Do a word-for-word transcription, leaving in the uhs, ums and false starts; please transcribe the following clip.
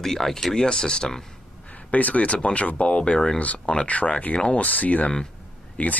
The I K B S system. Basically, it's a bunch of ball bearings on a track. You can almost see them. You can see